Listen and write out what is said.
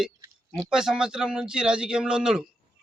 30 సంవత్సరం నుంచి రాజకీయంలో ఉన్నాడు.